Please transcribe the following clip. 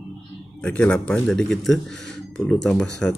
Okey, 8. Jadi kita perlu tambah 1.